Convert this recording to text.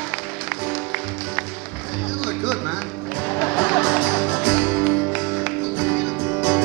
You look good, man.